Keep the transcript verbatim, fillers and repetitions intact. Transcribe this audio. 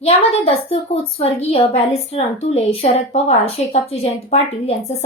यामध्ये दस्तूरखुद स्वर्गीय बॅरिस्टर अंतुले, शरद पवार, शेकापचे जयंत पाटील यांचा.